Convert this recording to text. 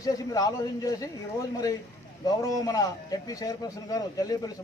చేసి మీరు ఆలోచన చేసి ఈరోజు మరి గౌరవ మన జడ్పీ చైర్పర్సన్ గారు జల్లేపల్లి.